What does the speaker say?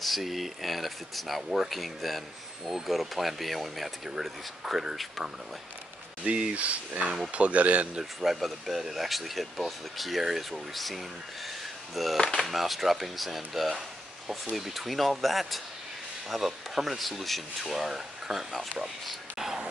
See, and if it's not working, then we'll go to plan B and we may have to get rid of these critters permanently. These, and we'll plug that in. It's right by the bed. It actually hit both of the key areas where we've seen the mouse droppings, and hopefully between all that, we'll have a permanent solution to our current mouse problems.